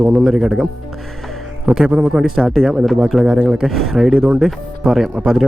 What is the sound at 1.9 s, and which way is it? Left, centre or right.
Speech, right.